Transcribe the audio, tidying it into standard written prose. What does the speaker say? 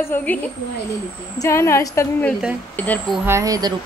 होगी जहाँ नाश्ता भी मिलता है। इधर पोहा है, इधर।